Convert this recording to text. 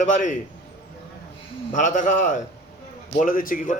বাড়ি ভাড়া থাকা হয়? বলে দিচ্ছি কি করতে।